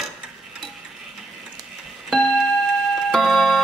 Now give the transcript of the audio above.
(no speech)